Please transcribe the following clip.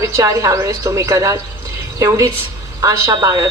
विचार ह्यावेळेस तुम्ही कराल एवढीच आशा बाळग.